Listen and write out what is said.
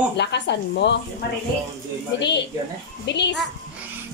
Lakasan mo. Marinig. Hindi. Bilis.